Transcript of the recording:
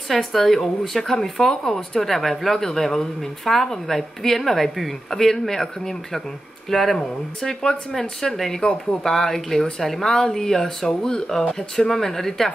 Så er jeg stadig i Aarhus. Jeg kom i forgårs, det var der, hvor jeg vloggede, hvor jeg var ude med min far, hvor vi endte med at være i byen. Og vi endte med at komme hjem klokken lørdag morgen. Så vi brugte simpelthen søndagen i går på bare at ikke lave særlig meget, lige at sove ud og have tømmermænd, og det er.